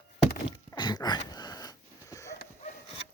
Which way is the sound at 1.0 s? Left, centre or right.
Left.